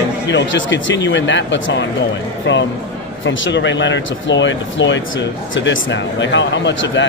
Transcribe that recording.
You know, just continuing that baton going from Sugar Ray Leonard to Floyd to Floyd to this now. Like, how much of that?